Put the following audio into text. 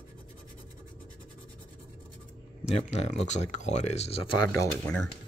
Yep, that looks like all it is is a $5 winner.